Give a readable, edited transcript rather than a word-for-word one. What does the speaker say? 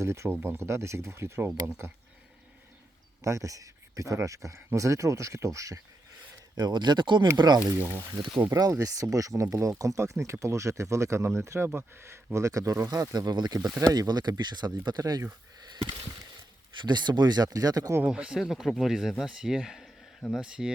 Літрову банку, да? Десь як двохлітрова банка. Так, десь півторачка. Ну, за літрову трошки товще. От для такого ми брали його. Для такого брали десь з собою, щоб воно було компактненьке положити. Велика нам не треба, велика дорога, треба великі батареї, велика більше садить батарею. Щоб десь з собою взяти. Для такого сильно крупнорізу у нас є.